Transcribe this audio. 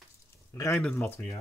Rijdend materiaal.